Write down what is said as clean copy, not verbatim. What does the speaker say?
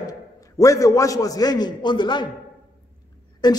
where the wash was hanging on the line. And